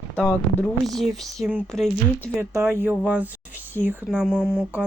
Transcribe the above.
Так, друзі, всім привіт! Вітаю вас всіх на моєму каналі.